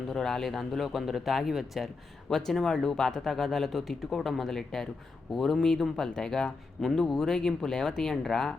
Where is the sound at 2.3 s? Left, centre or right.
Centre.